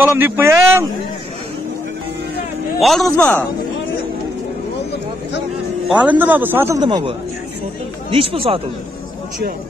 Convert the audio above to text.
Salom deb qo'ying. Oldingizmi? Olindimi bu, sotildimi bu? Nechi pul sotildi? 3,5.